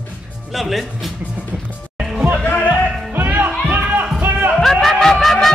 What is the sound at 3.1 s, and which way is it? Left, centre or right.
Music, right.